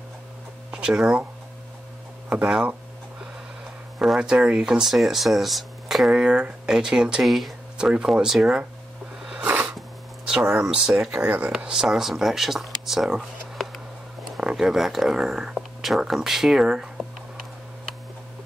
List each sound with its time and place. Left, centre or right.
0.7 s a sound: centre
2.2 s a sound: right
4.2 s speech: centre
7.2 s speech: centre
7.7 s speech: centre
9.2 s a sound: centre
10.7 s speech: centre
11.1 s speech: right
11.6 s speech: centre